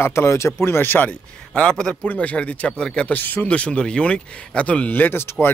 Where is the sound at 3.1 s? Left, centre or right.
Left.